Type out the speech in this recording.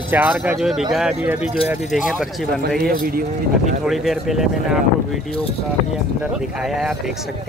4 का जो है बिका है अभी अभी जो है, अभी देखें पर्ची बन रही है। वीडियो में अभी थोड़ी देर पहले मैंने आपको वीडियो का भी अंदर दिखाया है, आप देख सकते हैं।